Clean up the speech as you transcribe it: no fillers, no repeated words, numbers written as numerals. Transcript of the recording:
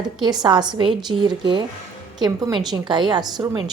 ಅದಕ್ಕೆ ಸಾಸಿವೆ, ಜೀರಿಗೆ, ಕೆಂಪು ಮೆಣಸಿನ್ಕಾಯಿ, ಹಸಿರು.